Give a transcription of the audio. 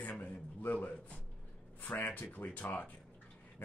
Him and Lilith frantically talking.